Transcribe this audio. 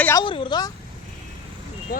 ಯಾವ ಊರು ಇವ್ರದ್ದು?